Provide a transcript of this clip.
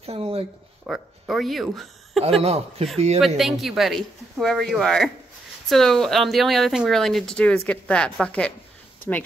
Kind of like... Or you. I don't know. Could be any of them. But thank you, buddy, whoever you are. So the only other thing we really need to do is get that bucket to make